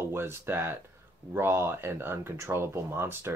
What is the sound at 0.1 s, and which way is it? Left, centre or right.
Speech, right.